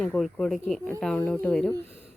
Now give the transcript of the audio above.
ഞാൻ കോഴിക്കോടേക്ക് ടൗണിലോട്ട് വരും.